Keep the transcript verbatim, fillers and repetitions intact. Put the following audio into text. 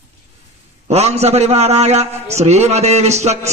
ఓం సపరివారాయ శ్రీమదే విశ్వక్సేనాయ.